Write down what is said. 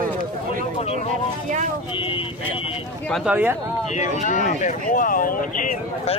¿Cuánto había? Y una bermuda o un jean.